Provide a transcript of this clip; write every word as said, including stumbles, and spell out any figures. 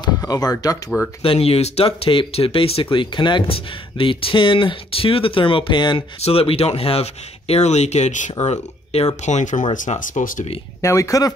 Of our ductwork, then use duct tape to basically connect the tin to the thermopan so that we don't have air leakage or air pulling from where it's not supposed to be. Now we could have